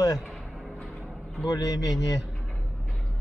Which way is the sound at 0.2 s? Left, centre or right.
Centre.